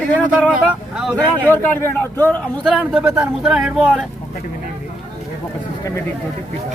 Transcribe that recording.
పోయిన తర్వాత ముసలాయన డోర్ కాడి పోయిండు. డోర్ ముసలాయన దొబ్బెత్తాను, ముసలాయన ఎడిపోవాలి. ఒకటి వినండి, రేపు ఒక సిస్టమేటిక్ తోటి.